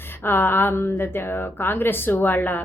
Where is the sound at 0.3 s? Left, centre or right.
Left.